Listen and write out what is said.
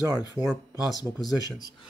are, four possible positions.